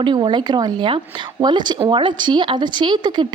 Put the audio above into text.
உழைக்கிறோம் இல்லையா? உழைச்சி உழைச்சி அதை சேர்த்துக்கிட்டு.